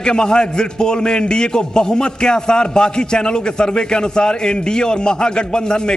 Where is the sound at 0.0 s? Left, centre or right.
Left.